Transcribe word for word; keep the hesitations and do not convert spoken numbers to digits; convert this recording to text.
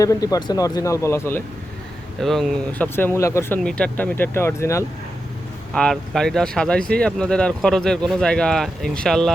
Seventy percent original বলা চলে। এবং সবচেয়ে মূল আকর্ষণ মিটারটা, মিটারটা অরিজিনাল। আর গাড়িটা সাজাইছি, আপনাদের আর খরচের কোনো জায়গা ইনশাল্লাহ।